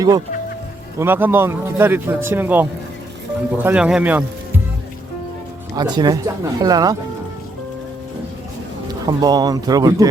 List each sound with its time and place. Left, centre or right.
0.9 s a man's voice: centre
5.7 s a man's voice: centre
9.0 s a man's voice: centre